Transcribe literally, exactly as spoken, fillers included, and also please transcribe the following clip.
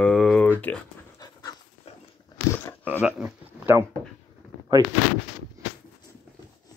Down. Hey.